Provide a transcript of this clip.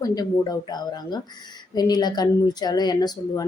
கொஞ்சம் mood out ஆகுறாங்க. வெண்ணிலா கண் முழிச்சாலும் என்ன சொல்லுவான்னு.